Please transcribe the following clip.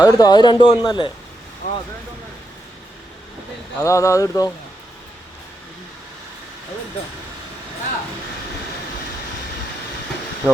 അതെടുത്തോ, അത് രണ്ടും ഒന്നല്ലേ? അതാ അതാ അതെടുത്തോ.